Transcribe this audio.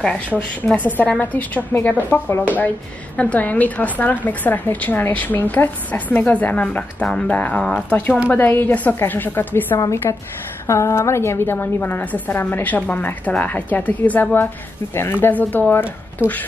Szokásos neszeszeremet is, csak még ebbe pakolok be, hogy nem tudom, mit használok, még szeretnék csinálni sminket. Ezt még azért nem raktam be a tatyomba, de így a szokásosokat viszem, amiket van egy ilyen videóm, hogy mi van a neszeszeremben, és abban megtalálhatjátok. Igazából dezodor, tus.